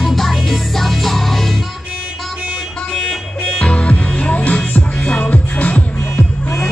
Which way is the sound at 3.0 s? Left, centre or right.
Centre.